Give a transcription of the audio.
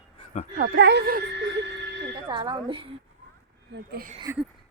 అప్పుడే అయిపోయింది. ఇంకా చాలా ఉంది. ఓకే.